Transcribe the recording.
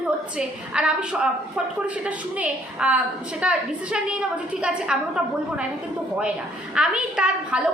হচ্ছে আর আমি ফট করে সেটা শুনে সেটা ডিসিশন নিয়ে নেবো যে ঠিক আছে আমি ওটা বলবো না, এটা কিন্তু হয় না। আমি তার ভালো।